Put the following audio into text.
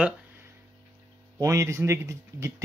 17'sinde gitti.